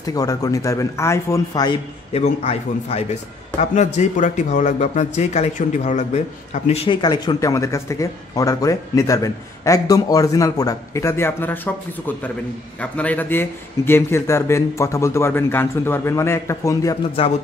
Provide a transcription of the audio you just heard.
থেকে অর্ডার করে নিতে পারবেন আইফোন 5 এবং আইফোন 5s। আপনার যেই প্রোডাক্টটি ভালো লাগবে, আপনার যেই কালেকশনটি ভালো লাগবে, আপনি সেই কালেকশনটি আমাদের কাছ থেকে অর্ডার করে নিতে পারবেন। একদম অরিজিনাল প্রোডাক্ট। এটা দিয়ে আপনারা সব কিছু করতে পারবেন। আপনারা এটা দিয়ে গেম খেলতে পারবেন, কথা বলতে পারবেন, গান শুনতে পারবেন, মানে একটা ফোন দিয়ে আপনার যাবতীয়।